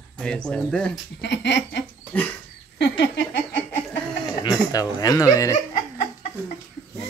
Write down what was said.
Pueden ver. Bueno, está bueno, mire.